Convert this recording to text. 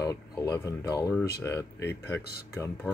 About $11 at Apex Gun Parts.